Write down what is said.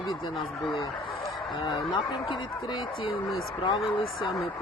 Для нас були напрямки відкриті, ми справилися, ми.